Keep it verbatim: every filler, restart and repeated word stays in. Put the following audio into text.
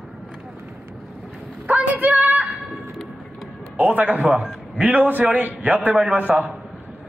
こんにちは。大阪府は箕面市よりやってまいりました。